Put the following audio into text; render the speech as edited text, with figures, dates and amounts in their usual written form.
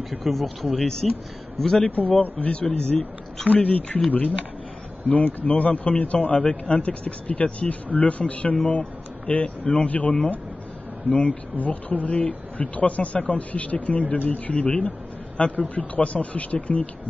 Que vous retrouverez ici. Vous allez pouvoir visualiser tous les véhicules hybrides. Donc dans un premier temps avec un texte explicatif, le fonctionnement et l'environnement. Donc vous retrouverez plus de 350 fiches techniques de véhicules hybrides, un peu plus de 300 fiches techniques.